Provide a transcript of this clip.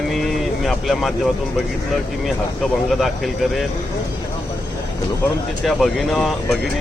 मी आपल्या माध्यमातून बघितलं की मी हक्कभंग दाखल करेल, परंतु त्या भगिनी.